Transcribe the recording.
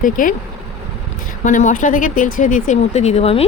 থেকে মানে মশলা থেকে তেল ছেড়ে দিয়েছি, এই মুহূর্তে দিয়ে দেবো আমি।